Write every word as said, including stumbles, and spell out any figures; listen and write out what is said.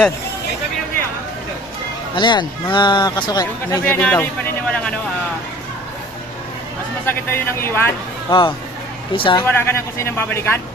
Yan. May sabihin niya. Ano yan? Mga kasuke. May Yung kasabihan na sabihin daw. ano yung paniniwalang ano, ah, mas masakit daw yun ang iwan. Oh. Isa. Kasi wala ka nang kung sinong babalikan.